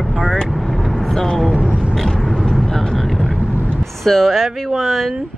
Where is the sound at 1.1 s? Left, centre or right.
Centre.